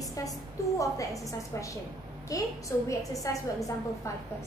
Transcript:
Discuss two of the exercise question. Okay, so we exercise with example 5 first.